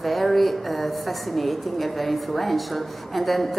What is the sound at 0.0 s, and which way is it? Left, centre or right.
A woman's voice, centre.